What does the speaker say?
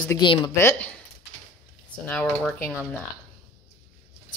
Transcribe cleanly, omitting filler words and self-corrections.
The game a bit. So now we're working on that.